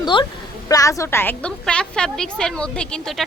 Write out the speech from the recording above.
সুন্দর প্লাজোটা, একদম crap fabrics এর মধ্যে কিন্তু এটা।